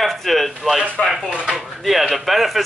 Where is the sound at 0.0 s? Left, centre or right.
Centre.